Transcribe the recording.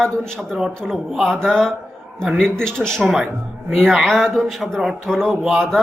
শব্দের অর্থ হলো ওয়াদা বা নির্দিষ্ট সময়। মিআদুন শব্দের অর্থ হলো ওয়াদা।